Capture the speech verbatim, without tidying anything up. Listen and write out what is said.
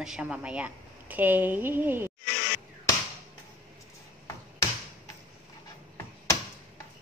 Na siya mamaya. Okay.